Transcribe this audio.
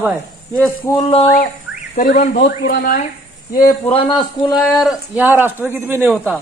है। ये स्कूल करीबन बहुत पुराना है, ये पुराना स्कूल है और यहाँ राष्ट्रगीत भी नहीं होता।